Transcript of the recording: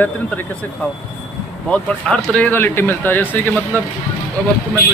बेहतरीन तरीके से खाओ। बहुत बड़ा हर तरह का लिट्टी मिलता है, जैसे कि मतलब अब आपको मैं।